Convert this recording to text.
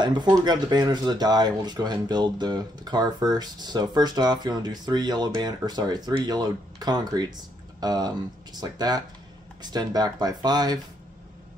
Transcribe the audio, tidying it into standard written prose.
And before we grab the banners of the die, we'll just go ahead and build the car first. So first off, you want to do three yellow concretes, just like that. Extend back by 5.